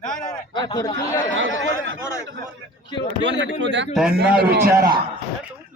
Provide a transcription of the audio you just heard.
2 minute खेळू द्या. त्यांना विचारा.